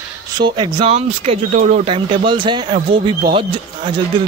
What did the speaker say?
सो exams के जो time tables हैं वो भी बहुत जल्दी।